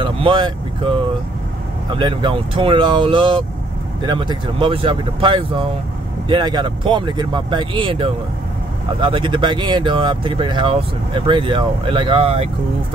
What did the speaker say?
A month because I'm letting them go and tune it all up. Then I'm gonna take it to the muffler shop, get the pipes on. Then I got an appointment to get my back end done. After I get the back end done, I take it back to the house and bring it to y'all. They're like, all right, cool.